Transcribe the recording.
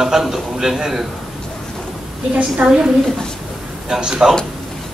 Untuk pembelian carrier. Dikasih tahunya begitu, Pak? Yang saya tahu.